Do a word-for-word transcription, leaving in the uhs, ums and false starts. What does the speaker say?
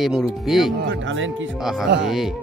মুরব্বী, আহারে।